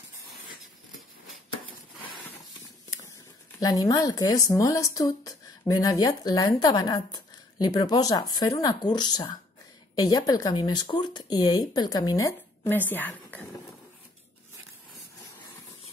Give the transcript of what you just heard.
L'animal, que és molt astut, ben aviat l'ha entabanat. Li proposa fer una cursa, ella pel camí més curt i ell pel caminet més llarg.